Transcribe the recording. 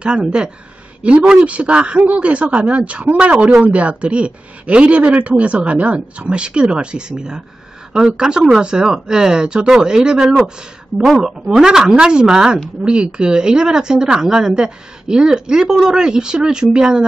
하는데 일본 입시가 한국에서 가면 정말 어려운 대학들이 A레벨을 통해서 가면 정말 쉽게 들어갈 수 있습니다. 깜짝 놀랐어요. 예, 저도 A레벨로 뭐 워낙 안 가지만 우리 그 A레벨 학생들은 안 가는데 일본어를 입시를 준비하는